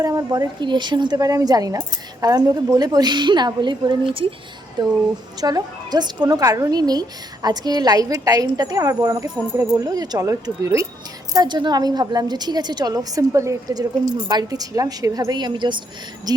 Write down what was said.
আমার বরের কী রিয়াকশন হতে পারে আমি জানি না, আর আমি ওকে বলে পরি না বলেই পরে নিয়েছি। তো চলো, জাস্ট কোনো কারণই নেই। আজকে লাইভের টাইমটাতে আমার বর আমাকে ফোন করে বললো যে চলো একটু বেরোই, তার জন্য আমি ভাবলাম যে ঠিক আছে চলো, সিম্পলি একটা যেরকম বাড়িতে ছিলাম সেভাবেই আমি জাস্ট।